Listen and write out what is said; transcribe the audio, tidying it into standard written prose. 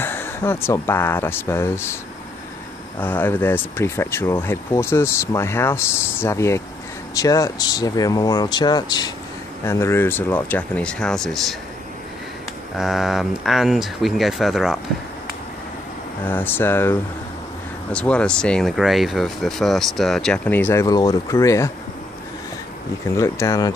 That's not bad, I suppose. Over there's the prefectural headquarters, my house, Xavier Church, Xavier Memorial Church, and the roofs of a lot of Japanese houses. And we can go further up. So, as well as seeing the grave of the first Japanese overlord of Korea, you can look down on a